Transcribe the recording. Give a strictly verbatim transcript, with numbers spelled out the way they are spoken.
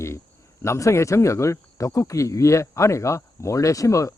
남성의 정력을 돋구기 위해 아내가 몰래 심어.